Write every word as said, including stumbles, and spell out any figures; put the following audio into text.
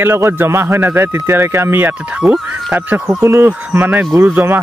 একেলগত জমা হৈ নাযায়, তেতিয়ালৈকে আমি ইয়াতে থাকোঁ। তাৰপিছত সকলো মানে গৰু জমা।